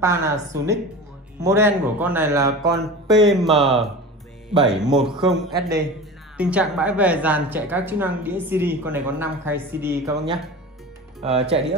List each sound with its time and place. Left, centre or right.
0.0 s a woman's voice: centre
11.2 s speech: centre